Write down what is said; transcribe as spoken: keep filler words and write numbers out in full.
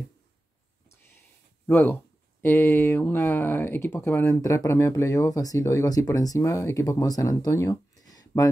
Luego, eh, una, equipos que van a entrar para medio playoff, así lo digo así por encima, equipos como San Antonio. Van.